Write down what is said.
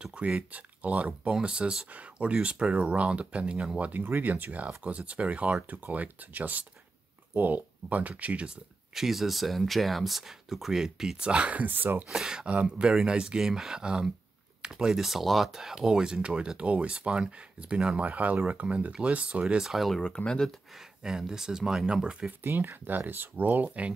to create a lot of bonuses, or do you spread it around depending on what ingredients you have? Because it's very hard to collect just all bunch of cheeses and jams to create pizza. So very nice game. Played this a lot, always enjoyed it, always fun. It's been on my highly recommended list, so it is highly recommended. And this is my number 15, that is Roll and